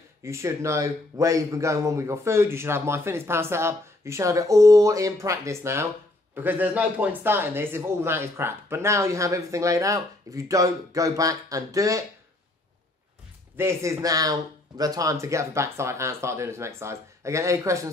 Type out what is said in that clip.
You should know where you've been going wrong with your food. You should have MyFitnessPal set up. You should have it all in practice now, because there's no point starting this if all that is crap. But now you have everything laid out. If you don't go back and do it, this is now the time to get off your backside and start doing some exercise. Again, any questions?